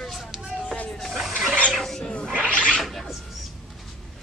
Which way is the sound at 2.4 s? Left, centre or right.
Left.